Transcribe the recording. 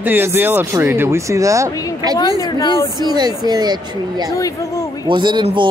The azalea tree, did we see that? We can go on there now, We didn't see the azalea tree yet. Julie Velour, Was it in full